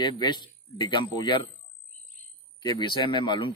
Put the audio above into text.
ये waste decomposer के विषय में मालूम।